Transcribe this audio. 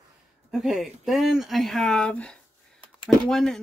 Okay, then I have my one